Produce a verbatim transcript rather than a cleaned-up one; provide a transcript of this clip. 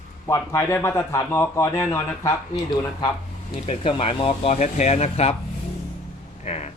ปลอดภัยได้มาตรฐานมอกแน่นอนนะครับ นี่ดูนะครับ นี่เป็นเครื่องหมายมอกแท้ๆนะครับ อ่า